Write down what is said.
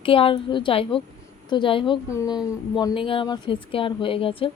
Care যাই হোক, তো যাই হোক, মর্নিংয়ে আমার ফেস কেয়ার হয়ে গেছে।